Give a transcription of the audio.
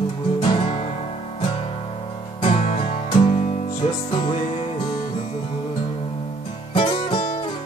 World. Just the way of the world.